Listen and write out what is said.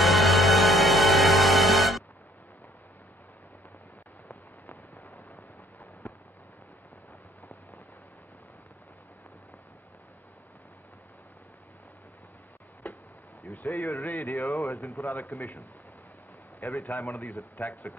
You say your radio has been put out of commission. Every time one of these attacks occurs,